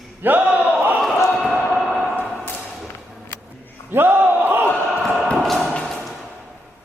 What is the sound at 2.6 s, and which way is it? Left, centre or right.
Thump, centre.